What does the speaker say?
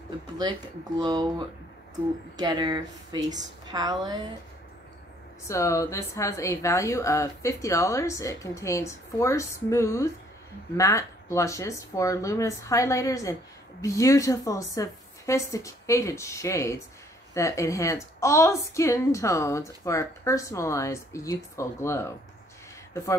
The Blick Glow Getter Face Palette. So this has a value of $50. It contains 4 smooth matte blushes, 4 luminous highlighters, and beautiful sophisticated shades that enhance all skin tones for a personalized youthful glow. The